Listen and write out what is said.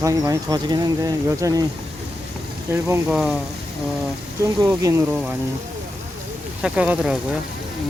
방이 많이 좋아지긴 했는데 여전히 일본과 중국인으로 많이 착각하더라고요.